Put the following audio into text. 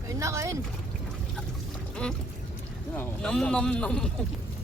Kain na, kain. Nom nom nom.